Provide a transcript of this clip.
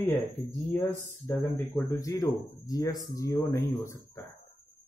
है कि GS doesn't equal to 0, GS 0 नहीं हो सकता है।